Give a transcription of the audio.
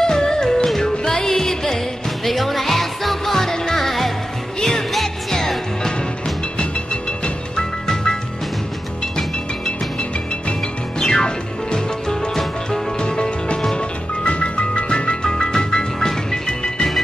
Ooh, baby, we're gonna have some fun tonight. You betcha.